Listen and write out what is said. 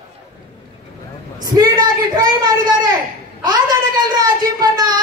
Speed ಆಗಿ drive ಮಾಡಿದ್ದಾರೆ. ಆದನಗಲ್ರ ಜೀಪನ್ನ.